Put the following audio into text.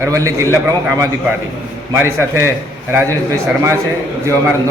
અરવલ્લી જિલ્લા પ્રમુખ, આમ આદમી પાર્ટી. મારી સાથે રાજેશભાઈ શર્મા છે, જેઓ અમારા.